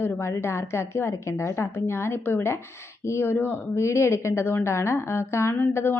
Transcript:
ഒരുപാട് ഡാർക്കാക്കി വരയ്ക്കേണ്ട കേട്ടോ. അപ്പം ഞാനിപ്പോൾ ഇവിടെ ഈ ഒരു വീഡിയോ എടുക്കേണ്ടത് കൊണ്ടാണ്, കാണേണ്ടത്.